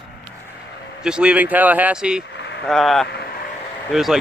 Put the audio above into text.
Just leaving Tallahassee. There's like